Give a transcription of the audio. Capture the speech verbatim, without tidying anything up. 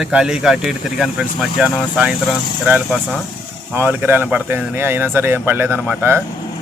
ఖాళీగా అటు ఇటు తిరిగాను ఫ్రెండ్స్ మధ్యాహ్నం సాయంత్రం కిరాయిల కోసం. మామూలు కిరాయిలు పడతాయని, అయినా సరే ఏం పడలేదన్నమాట.